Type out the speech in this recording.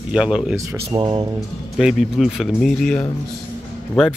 Yellow is for small. Baby blue for the mediums. Red